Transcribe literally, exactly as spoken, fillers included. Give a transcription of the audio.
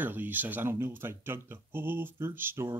He says, I don't know if I dug the whole first story.